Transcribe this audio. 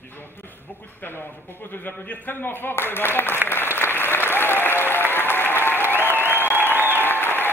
Ils ont tous beaucoup de talent. Je propose de les applaudir très fort pour les entendre.